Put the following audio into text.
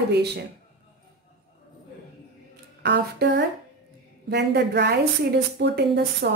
After, when the dry seed is put in the soil,